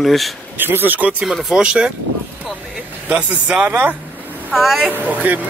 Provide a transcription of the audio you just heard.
Nicht. Ich muss euch kurz jemanden vorstellen. Oh, nee. Das ist Sarah. Hi. Okay,